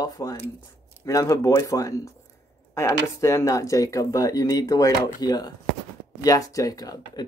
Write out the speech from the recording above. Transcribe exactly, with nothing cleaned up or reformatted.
Girlfriend. I mean, I'm her boyfriend. I understand that, Jacob, but you need to wait out here. Yes, Jacob. It's